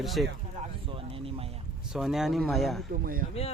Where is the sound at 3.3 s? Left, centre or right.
Left.